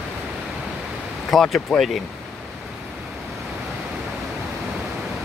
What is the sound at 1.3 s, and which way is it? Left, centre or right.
Speech, centre.